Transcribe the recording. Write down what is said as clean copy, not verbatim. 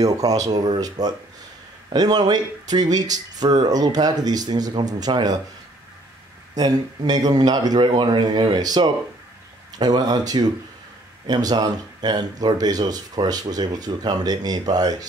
Crossovers, but I didn't want to wait 3 weeks for a little pack of these things to come from China and make them not be the right one or anything anyway. So I went on to Amazon, and Lord Bezos, of course, was able to accommodate me by